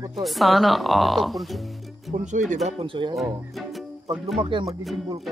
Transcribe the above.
Sana all. Ito, punsoy, di ba? Punsoy yan. Oo. Pag lumaki yan, magiging bulkan.